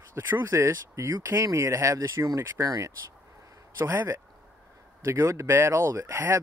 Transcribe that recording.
The truth is, you came here to have this human experience. So have it. The good, the bad, all of it. Have